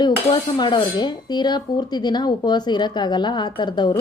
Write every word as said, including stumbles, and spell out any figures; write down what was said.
ಉಪವಾಸ ಮಾಡೋರಿಗೆ ತೀರಾ ಪೂರ್ತಿ ದಿನ ಉಪವಾಸ ಇರೋಕ್ಕಾಗಲ್ಲ, ಆ ಥರದವರು.